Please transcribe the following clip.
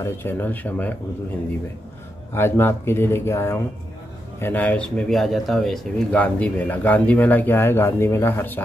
हमारे चैनल शमाए उर्दू हिंदी में। आज मैं आपके लिए लेके आया हूँ, NIOS में भी आ जाता है, वैसे भी गांधी मेला। गांधी मेला क्या है? गांधी मेला हर साल।